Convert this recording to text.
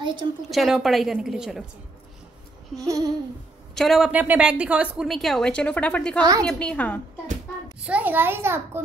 चलो पढ़ाई करने के लिए चलो। चलो अब अपने अपने बैग दिखाओ, स्कूल में क्या हुआ है, चलो फटाफट दिखाओ अपनी अपनी। हाँ सो गाइस आपको।